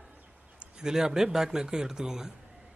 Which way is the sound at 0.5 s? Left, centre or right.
Centre.